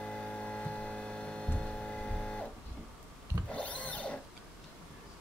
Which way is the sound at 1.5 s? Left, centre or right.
Centre.